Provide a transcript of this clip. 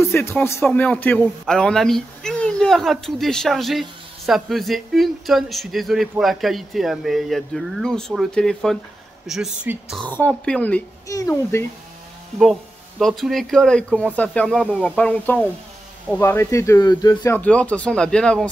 S'est transformé en terreau. Alors on a mis une heure à tout décharger. Ça pesait une tonne. Je suis désolé pour la qualité, hein, mais il y a de l'eau sur le téléphone. Je suis trempé, on est inondé. Bon, dans tous les cas, là, il commence à faire noir, donc dans pas longtemps, on va arrêter de faire dehors. De toute façon, on a bien avancé.